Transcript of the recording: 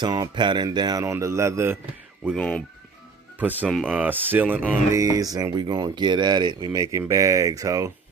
Pattern down on the leather. We're gonna put some sealant on these and we're gonna get at it. We making bags, ho.